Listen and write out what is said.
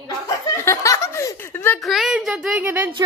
The cringe of doing an intro.